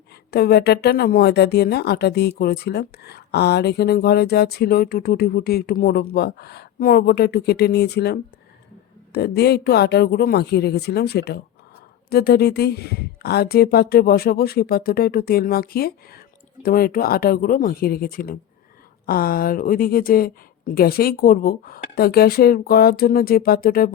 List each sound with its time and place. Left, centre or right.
0.3 s speech: left